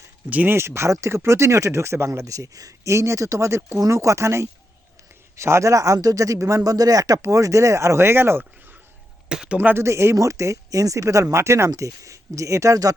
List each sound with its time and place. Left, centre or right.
0.3 s speech: right
0.5 s speech: right
9.3 s speech: centre
9.6 s speech: right
9.8 s speech: right